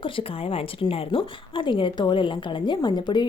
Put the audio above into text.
കുറച്ച് കായ വാങ്ങിച്ചിട്ടുണ്ടായിരുന്നു. അതിങ്ങനെ തോലെല്ലാം കളഞ്ഞ് മഞ്ഞപ്പൊടി.